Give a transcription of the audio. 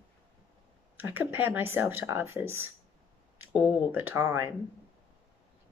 I compare myself to others all the time.